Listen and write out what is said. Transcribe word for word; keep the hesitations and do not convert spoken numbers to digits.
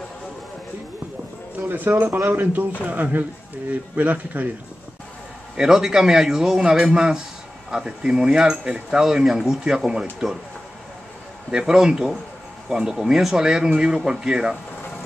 Sí. Le cedo la palabra entonces a Ángel eh, Velázquez Calleja. Erótica me ayudó una vez más a testimoniar el estado de mi angustia como lector. De pronto, cuando comienzo a leer un libro cualquiera,